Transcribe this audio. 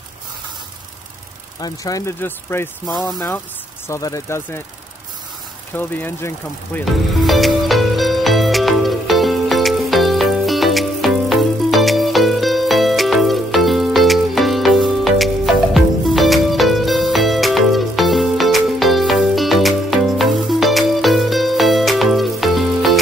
I'm trying to just spray small amounts so that it doesn't kill the engine completely.